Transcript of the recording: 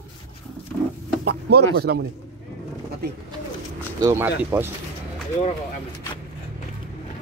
Pak, mor bos lampu nih. Mati. Tuh mati, bos. Ayo ora kok aman.